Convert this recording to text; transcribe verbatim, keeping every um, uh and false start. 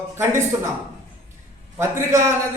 ఖండిస్తున్నాము. పత్రిక అనేది.